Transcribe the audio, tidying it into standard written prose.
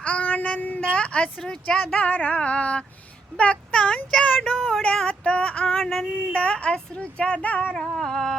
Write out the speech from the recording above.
आनंद अश्रूच्या धारा, भक्तांच्या डोळ्यात आनंद अश्रूच्या धारा.